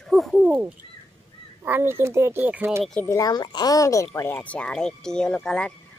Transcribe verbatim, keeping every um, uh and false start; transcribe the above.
হু হু, আমি কিন্তু এটি এখানে রেখে দিলাম। অ্যান্ড এরপরে আছে আরও একটি ইয়েলো কালার।